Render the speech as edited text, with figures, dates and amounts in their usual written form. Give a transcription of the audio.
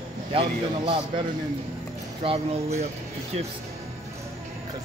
That would have been a lot better than driving all the way up to Poughkeepsie.